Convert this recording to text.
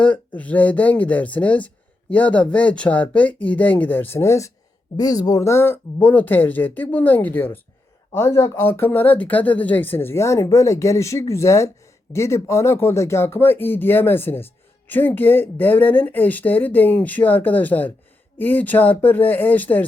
R'den gidersiniz ya da V çarpı I'den gidersiniz. Biz burada bunu tercih ettik. Bundan gidiyoruz. Ancak akımlara dikkat edeceksiniz. Yani böyle gelişi güzel gidip ana koldaki akıma I diyemezsiniz. Çünkü devrenin eşdeğeri değişiyor arkadaşlar. I çarpı R eşdeğer.